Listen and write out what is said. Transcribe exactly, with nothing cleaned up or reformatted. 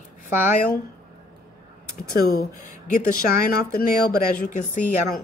file to get the shine off the nail, but as you can see, I don't